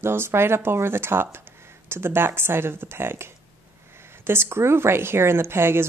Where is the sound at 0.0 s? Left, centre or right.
Right.